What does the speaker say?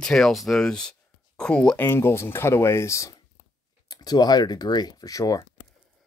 Details those cool angles and cutaways to a higher degree, for sure.